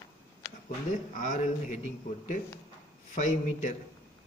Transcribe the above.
அப்போ வந்து ஆர்எல்னு ஹெட்டிங் போட்டு 5 மீட்டர்.